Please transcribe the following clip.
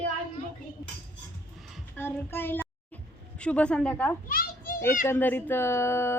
शुभ संध्याकाळ. एकंदरीत.